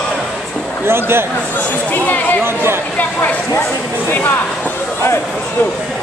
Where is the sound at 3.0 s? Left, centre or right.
Left.